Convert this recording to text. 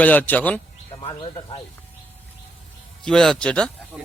ভাজা হচ্ছে এখন? কি ভাজা হচ্ছে এটা?